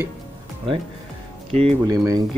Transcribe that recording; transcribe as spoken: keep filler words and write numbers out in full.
Alright. Okay, boleh main.